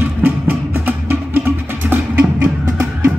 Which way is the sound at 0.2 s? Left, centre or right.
Right.